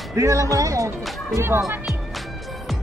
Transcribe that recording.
Di na lang ba? Sige po.